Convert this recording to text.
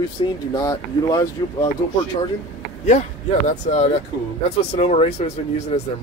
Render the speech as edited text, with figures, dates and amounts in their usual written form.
We've seen do not utilize dual port charging. Yeah, that's cool. That's what Sonoma Raceway has been using as their